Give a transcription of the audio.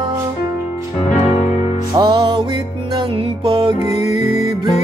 Awit ng pag-ibig.